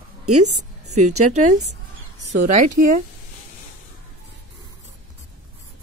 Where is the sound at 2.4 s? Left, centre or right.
Right.